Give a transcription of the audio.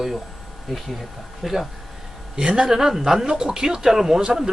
이렇게 했다. 그러니까 옛날에는 낫 놓고 기역자를 모르는 사람들.